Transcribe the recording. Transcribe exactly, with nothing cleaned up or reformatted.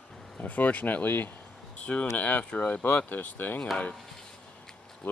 Unfortunately, soon after I bought this thing, I